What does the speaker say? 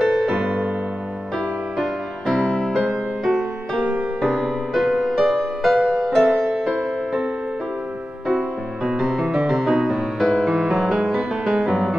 (no speech)